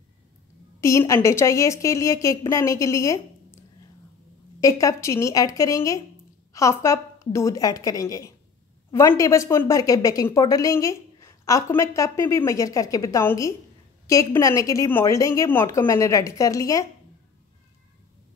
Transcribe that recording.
3 अंडे चाहिए इसके लिए केक बनाने के लिए। 1 कप चीनी ऐड करेंगे, हाफ कप दूध ऐड करेंगे, 1 टेबलस्पून भर के बेकिंग पाउडर लेंगे। आपको मैं कप में भी मेजर करके बताऊंगी। केक बनाने के लिए मोल्ड लेंगे, मोल्ड को मैंने रेडी कर लिया है।